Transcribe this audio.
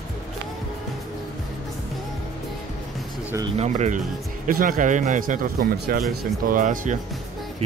Ese es el nombre. Es una cadena de centros comerciales en toda Asia.